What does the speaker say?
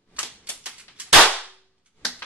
(no speech)